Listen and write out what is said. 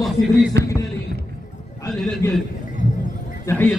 في إدريس القناني على الهلال. تحية.